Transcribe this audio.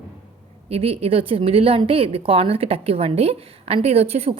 ఇది వచ్చేసి మిడిల్ అంటే ఇది కార్నర్కి టక్ ఇవ్వండి. అంటే ఇది వచ్చేసి.